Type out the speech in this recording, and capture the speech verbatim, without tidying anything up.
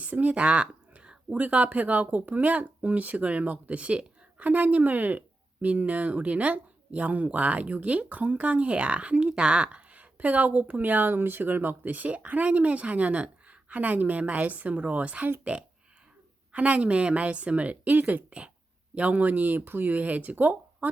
있습니다. 우리가 배가 고프면 음식을 먹듯이 하나님을 믿는 우리는 영과 육이 건강해야 합니다. 배가 고프면 음식을 먹듯이 하나님의 자녀는 하나님의 말씀으로 살 때, 하나님의 말씀을 읽을 때 영혼이 부유해지고.